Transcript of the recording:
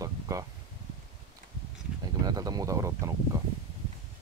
Takkaa. Eikä minä tältä muuta odottanutkaan.